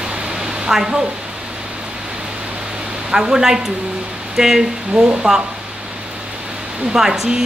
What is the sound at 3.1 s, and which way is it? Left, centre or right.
Speech, centre.